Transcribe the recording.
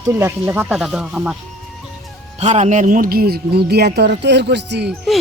তুললা তুললা পাতাটা দাও আমার ফার্মের মুরগির গু দিয়া তোর তৈরি করছি।